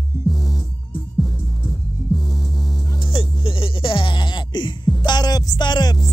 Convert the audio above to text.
Tareps, tareps.